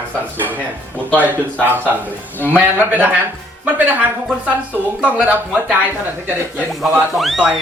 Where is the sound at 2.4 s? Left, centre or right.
Right.